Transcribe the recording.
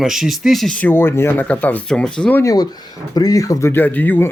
6 тисяч сьогодні я накатав в цьому сезоні. От, приїхав до дяді.